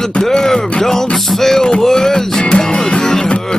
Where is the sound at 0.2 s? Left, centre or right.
Centre.